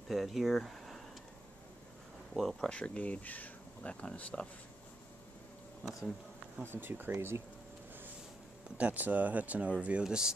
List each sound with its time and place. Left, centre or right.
0.1 s speech: centre
2.3 s speech: centre
2.7 s speech: left
6.6 s speech: right
7.2 s speech: right
8.7 s speech: right
10.0 s speech: centre